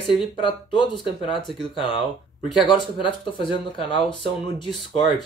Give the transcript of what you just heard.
Servir para todos os campeonatos aqui do canal, porque agora os campeonatos que eu tô fazendo no canal são no Discord.